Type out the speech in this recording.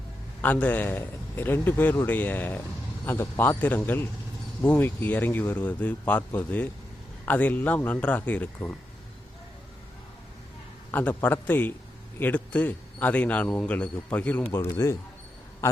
அந்த ரெண்டு பேருடைய அந்த பாத்திரங்கள் பூமிக்கு இறங்கி வருவது, பார்ப்பது, அதெல்லாம் நன்றாக இருக்கும். அந்த படத்தை எடுத்து அதை நான் உங்களுக்கு பகிரும் பொழுது.